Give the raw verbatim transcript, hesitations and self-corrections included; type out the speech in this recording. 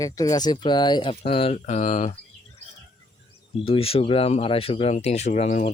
একটা গাছে প্রায় আপনার দুইশো গ্রাম, আড়াইশো গ্রাম, তিনশো গ্রামের মতো।